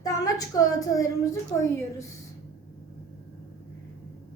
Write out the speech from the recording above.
Damla çikolatalarımızı koyuyoruz.